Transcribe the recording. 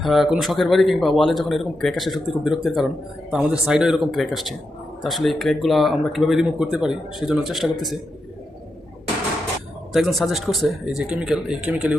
কোনো শখের বাড়ি কিংবা ওয়ালে যখন এরকম ক্র্যাক আসে সত্যি খুব বিরক্তির কারণ। তো আমাদের সাইডেও এরকম ক্র্যাক আসছে। তো আসলে এই ক্র্যাকগুলো আমরা কীভাবে রিমুভ করতে পারি সেজন্য চেষ্টা করতেছি। তো একজন সাজেস্ট করছে এই যে কেমিক্যাল, এই কেমিক্যাল।